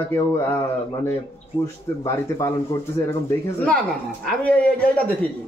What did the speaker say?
কেউ মানে পুষতে বাড়িতে পালন করতেছে এরকম দেখেছে? না না না, আমি এইটা দেখিনি।